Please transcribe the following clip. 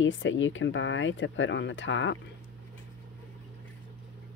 Piece that you can buy to put on the top.